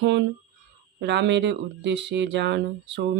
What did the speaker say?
রামের উদ্দেশ্যে যান।